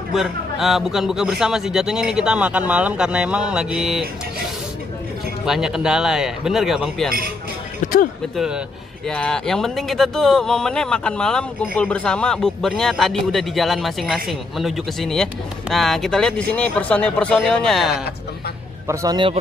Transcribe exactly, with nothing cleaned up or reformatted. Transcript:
Bukber, uh, bukan buka bersama sih jatuhnya, ini kita makan malam karena emang lagi banyak kendala ya. Bener gak Bang Pian? Betul. Betul. Ya, yang penting kita tuh momennya makan malam, kumpul bersama, bukbernya tadi udah di jalan masing-masing menuju ke sini ya. Nah, kita lihat di sini personil-personilnya. Personil.